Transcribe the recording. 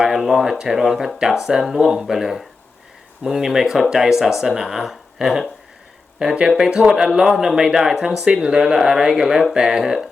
อัลลอฮ์ชัยรอนพระจัดซะน่วมไปเลย มึงนี่ไม่เข้าใจศาสนา จะไปโทษอัลลอฮ์นะไม่ได้ทั้งสิ้นเลยละอะไรก็แล้วแต่